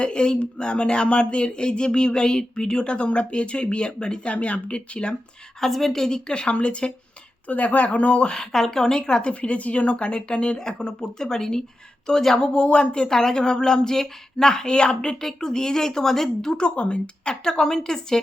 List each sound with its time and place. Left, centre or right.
0.0 s speech: left
4.3 s speech: left
5.9 s speech: left
7.4 s speech: left
8.4 s speech: centre
9.3 s speech: left; by 11.6 s centre
12.4 s speech: left
13.1 s speech: centre
16.5 s speech: left
17.5 s speech: centre